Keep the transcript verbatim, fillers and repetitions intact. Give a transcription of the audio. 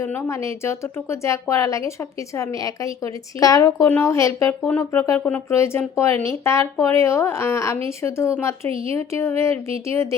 জন্য মানে যতটুকু যা করা লাগে সব কিছু আমি একাই করেছি, কারো কোনো হেল্পের কোনো প্রকার কোনো প্রয়োজন পড়েনি। তারপরেও আমি শুধুমাত্র ইউটিউবের ভিডিও।